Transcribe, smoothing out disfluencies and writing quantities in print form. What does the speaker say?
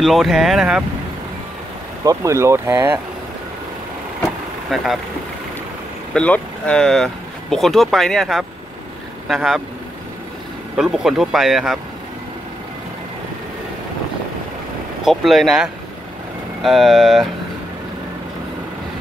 โลแท้นะครับ รถหมื่นโลแท้ นะครับ เป็นรถ บุคคลทั่วไปเนี่ยครับ นะครับ รถบุคคลทั่วไปนะครับ ครบเลยนะ